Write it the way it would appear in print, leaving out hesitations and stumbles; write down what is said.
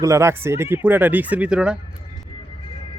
রাখছে, এটা কি পুরো একটা রিস্কের ভিতরে না?